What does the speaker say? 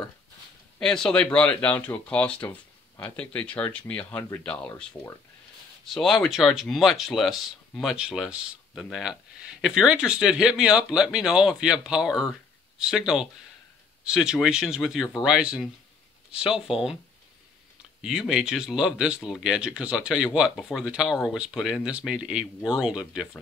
And so they brought it down to a cost of, I think they charged me $100 for it. So I would charge much less, much less than that. If you're interested, hit me up. Let me know if you have power or signal situations with your Verizon cell phone. You may just love this little gadget, because I'll tell you what, before the tower was put in, this made a world of difference.